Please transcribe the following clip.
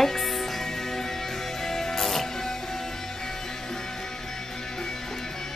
X.